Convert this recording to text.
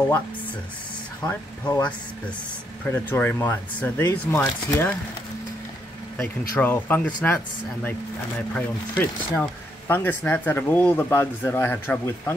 Hypoaspis predatory mites. So these mites here, they control fungus gnats and they prey on thrips. Now, fungus gnats, out of all the bugs that I have trouble with,